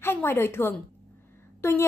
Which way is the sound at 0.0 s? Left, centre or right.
Left.